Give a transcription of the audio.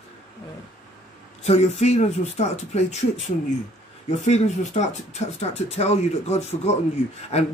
So your feelings will start to play tricks on you. Your feelings will start to tell you that God's forgotten you. And